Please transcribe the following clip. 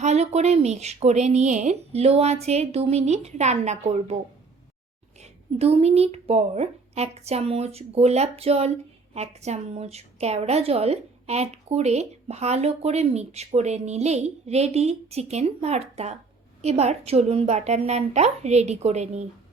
ভালো করে মিক্স করে নিয়ে লো আঁচে 2 মিনিট রান্না করব। 2 মিনিট পর 1 চামচ গোলাপ জল, 1 চামচ কেওড়া জল অ্যাড করে ভালো করে মিক্স করে নিলেই রেডি চিকেন ভর্তা। এবার চলুন বাটার নানটা রেডি করে নিই।